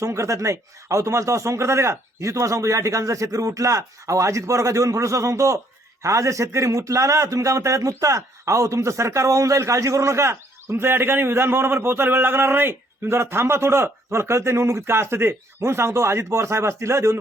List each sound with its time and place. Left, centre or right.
0.0 s a man's voice: right